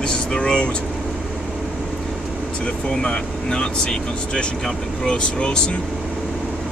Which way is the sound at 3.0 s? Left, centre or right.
Centre.